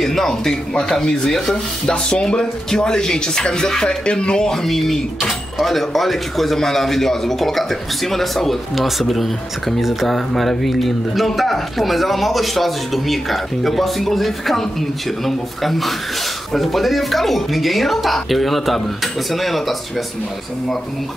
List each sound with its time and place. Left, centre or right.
0.0 s speech: centre
4.6 s speech: centre